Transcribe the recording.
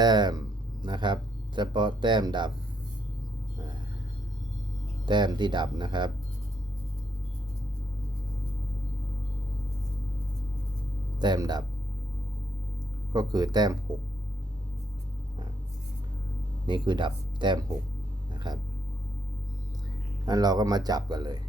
ต้มนะครับเฉพาะแต้มดับ แต้มที่ดับนะครับ แต้มดับ ก็คือแต้ม6นี่คือดับแต้ม6นะครับ งั้นเราก็มาจับกันเลย